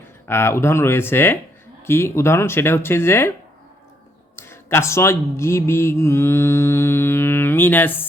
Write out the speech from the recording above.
উদাহরণ রয়েছে। কি উদাহরণ? সেটা হচ্ছে যে কাসয়্যিবিন মিনাস।